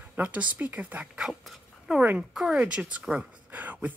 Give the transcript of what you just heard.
Not to speak of that cult, nor encourage its growth, with